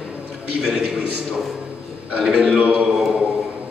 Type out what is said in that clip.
Vivere di questo a livello.